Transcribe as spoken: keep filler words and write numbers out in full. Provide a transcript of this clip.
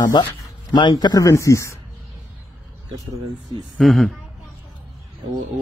Ba maa ngi quatre-vingt-six. quatre-vingt-six.